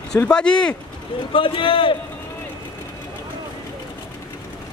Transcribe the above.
Shilpa ji. Shilpa ji.